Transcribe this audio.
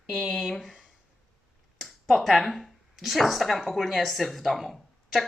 I potem, dzisiaj zostawiam ogólnie syf w domu.